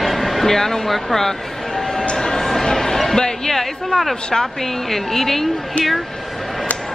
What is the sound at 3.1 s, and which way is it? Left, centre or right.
Music, left.